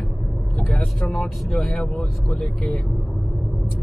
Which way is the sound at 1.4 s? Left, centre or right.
Centre.